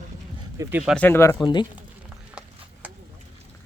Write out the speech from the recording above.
50% వరకు ఉంది.